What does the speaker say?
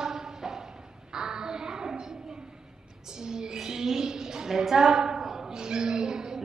I T. Letter U.